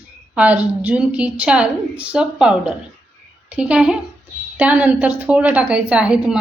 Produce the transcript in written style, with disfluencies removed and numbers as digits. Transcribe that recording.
अर्जुन की छालचं पावडर. ठीक आहे. त्यानंतर थोडं टाकायचं आहे तुम्हाला.